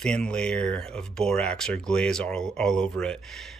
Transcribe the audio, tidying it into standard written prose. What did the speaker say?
Thin layer of borax or glaze all over it.